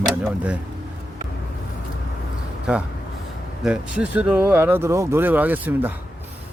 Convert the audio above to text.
잠깐만요. 네. 자, 네, 실수를 안 하도록 노력을 하겠습니다.